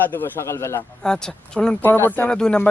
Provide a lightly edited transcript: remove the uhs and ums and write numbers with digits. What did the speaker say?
দেবো সকালবেলা। আচ্ছা চলুন পরবর্তী আমরা 2 নাম্বার।